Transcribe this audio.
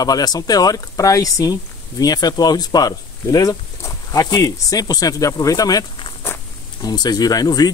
Avaliação teórica, para aí sim vir efetuar os disparos, beleza? Aqui 100% de aproveitamento, como vocês viram aí no vídeo.